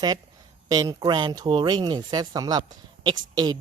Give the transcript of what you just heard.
ตเป็น Grand Touring 1 เซตสำหรับ XAD.